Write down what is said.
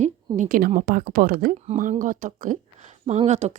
இன்றைக்கி நம்ம பார்க்க போகிறது மாங்காய் தொக்கு. மாங்காய் தொக்கு.